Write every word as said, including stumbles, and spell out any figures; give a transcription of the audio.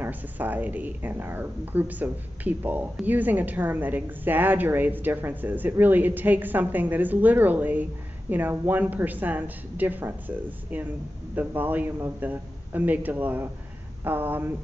Our society and our groups of people. Using a term that exaggerates differences, it really, it takes something that is literally, you know, one percent differences in the volume of the amygdala, um,